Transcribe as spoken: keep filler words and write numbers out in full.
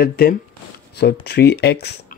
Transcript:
Them. So three x.